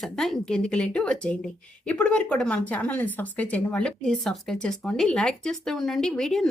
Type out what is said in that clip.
ఇంకెందుకు లేటు, వచ్చేయండి. ఇప్పటి వరకు కూడా మన ఛానల్ని సబ్స్క్రైబ్ చేయని వాళ్ళు ప్లీజ్ సబ్స్క్రైబ్ చేసుకోండి, లైక్ చేస్తూ ఉండండి. వీడియో.